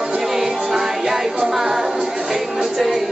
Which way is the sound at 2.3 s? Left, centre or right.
Centre.